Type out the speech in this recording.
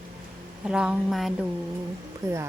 ลองมาดูเผื่อ